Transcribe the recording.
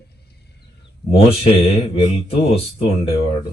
మోషే వెళ్తూ వస్తూ ఉండేవాడు.